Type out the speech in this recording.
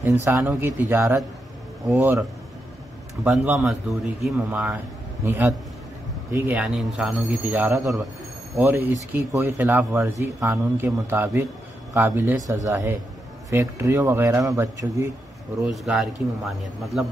इंसानों की तिजारत और बंधुआ मज़दूरी की मुमानियत, ठीक है, यानी इंसानों की तिजारत और इसकी कोई खिलाफ वर्जी कानून के मुताबिक काबिल सज़ा है। फैक्ट्रियों वगैरह में बच्चों की रोज़गार की मुमानियत, मतलब।